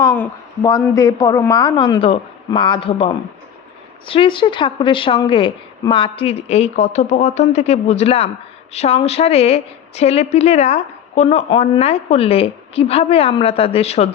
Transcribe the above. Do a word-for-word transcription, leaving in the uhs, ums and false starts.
বন্দে পরমানন্দ মাধবম। শ্রী শ্রী ঠাকুরের সঙ্গে মাটির এই কথোপকথন থেকে বুঝলাম, সংসারে ছেলেপিলেরা কোনো অন্যায় করলে কিভাবে আমরা তাদের শোধ।